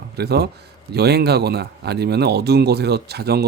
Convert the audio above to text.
그래서 여행 가거나 아니면 어두운 곳에서 자전거.